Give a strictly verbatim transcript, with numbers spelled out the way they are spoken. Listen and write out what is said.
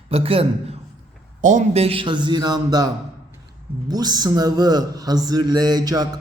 Bakın on beş Haziran'da bu sınavı hazırlayacak.